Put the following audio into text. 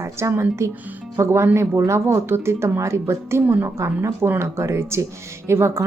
સાચા મનથી ભગવાનને બોલાવો તો તે તમારી બધી મનોકામના પૂર્ણ કરે છે. એવા.